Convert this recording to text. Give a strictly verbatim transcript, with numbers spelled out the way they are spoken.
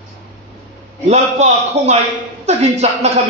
Lalpa khongai takin chak na kha.